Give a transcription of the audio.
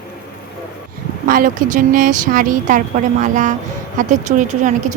মা লক্ষ্মীর জন্যে শাড়ি, তারপরে মালা, হাতের চুড়ি টুড়ি অনেক কিছু।